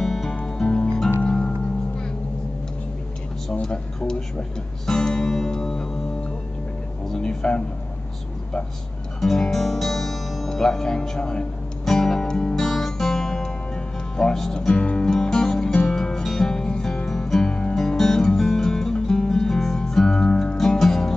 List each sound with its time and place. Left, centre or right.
0.0 s music: centre
3.6 s speech: centre
4.8 s music: centre
7.1 s speech: centre
9.2 s guitar: centre
11.8 s music: centre
12.6 s guitar: centre
14.1 s speech: centre
15.2 s music: centre
17.7 s guitar: centre
20.5 s music: centre